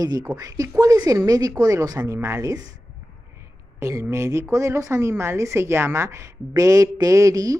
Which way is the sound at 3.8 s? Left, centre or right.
Right.